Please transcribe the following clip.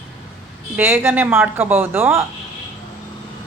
ಬೇಗನೆ ಮಾಡ್ಕೋಬೋದು.